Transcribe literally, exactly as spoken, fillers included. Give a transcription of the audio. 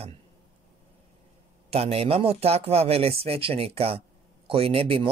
Ta nemamo takva velesvećenika koji ne bi